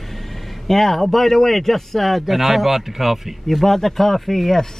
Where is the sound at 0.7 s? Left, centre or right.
Centre.